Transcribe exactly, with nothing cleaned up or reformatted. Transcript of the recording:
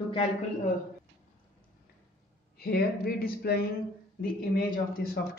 To calculate, uh, here we displaying the image of the software.